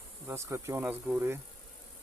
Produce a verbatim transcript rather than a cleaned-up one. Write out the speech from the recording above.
Zasklepiona z góry.